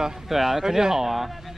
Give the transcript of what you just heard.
对啊，肯定好啊。